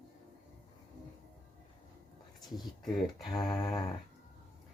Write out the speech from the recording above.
ผักชีเกิดค่ะ